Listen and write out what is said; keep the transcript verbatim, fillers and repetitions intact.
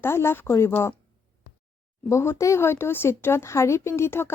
লাভ কৰিব। বহুতেই হয়তো চিত্ৰত শাৰী পিন্ধি থকা।